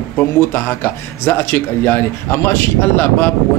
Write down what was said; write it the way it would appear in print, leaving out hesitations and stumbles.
Babban mota haka, za a ce ƙarya ne, amma shi Allah babu.